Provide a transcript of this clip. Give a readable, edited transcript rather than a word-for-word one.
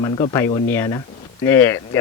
มันก็ไพโอเนียนะนี่